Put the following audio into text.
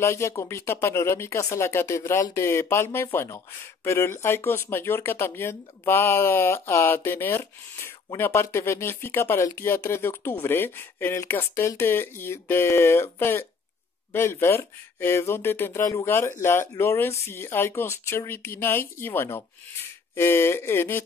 Playa con vistas panorámicas a la Catedral de Palma y bueno, pero el Icons Mallorca también va a tener una parte benéfica para el día 3 de octubre en el Castell de Bellver, donde tendrá lugar la Lawrence y Icons Charity Night. Y bueno, en